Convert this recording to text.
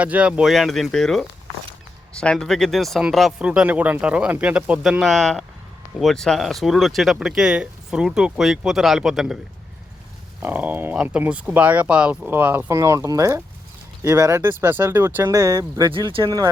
రాజా buoy అండి దీని పేరు. సైంటిఫిక్ దీన్ని సన్రా ఫ్రూట్ అని కూడా అంటారు. ఎందుకంటే పొద్దున్న సూర్యుడు వచ్చేటప్పటికి ఫ్రూట్ కొయ్యకపోతే రాలిపోద్దండి ఇది. అంత ముసుగు బాగా అల్పంగా ఉంటుంది. ఈ వెరైటీ స్పెషాలిటీ వచ్చండి బ్రెజిల్ చెందిన.